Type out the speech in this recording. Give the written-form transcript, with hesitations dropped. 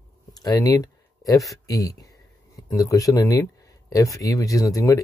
I need FE. In the question I need FE, which is nothing but